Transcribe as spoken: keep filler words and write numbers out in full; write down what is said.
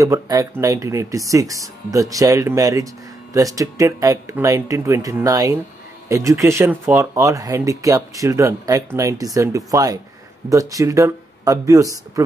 Labour Act nineteen eighty six, the Child Marriage Restricted Act nineteen twenty nine, Education for All Handicapped Children Act nineteen seventy five, the Children Abuse.